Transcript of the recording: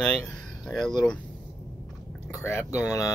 Night. I got a little crap going on.